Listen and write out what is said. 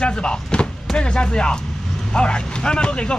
虾子无？这个虾子呀，好来，慢慢都可以讲。